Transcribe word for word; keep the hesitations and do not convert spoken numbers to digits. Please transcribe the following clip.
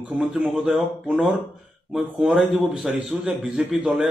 মুখ্যমন্ত্ৰী মহোদয়ক পুনৰ মই সোঁৱৰাই দিব বিচাৰিছো যে বিজেপি দলে।